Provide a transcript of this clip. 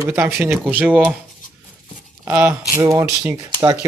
Żeby tam się nie kurzyło, a wyłącznik taki.